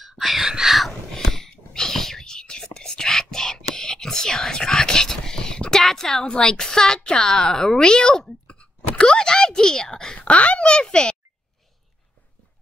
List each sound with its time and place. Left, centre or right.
0.2 s whispering: centre
1.1 s whispering: centre
6.2 s speech: centre
8.5 s a sound: left